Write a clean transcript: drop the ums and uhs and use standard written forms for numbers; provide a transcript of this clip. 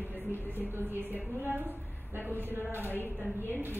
3.310 y acumulados. La comisionada Abaid también en